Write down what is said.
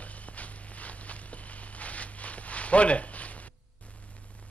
Pone.